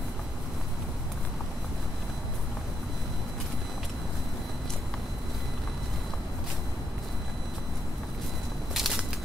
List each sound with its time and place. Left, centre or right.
8.7 s crackle: centre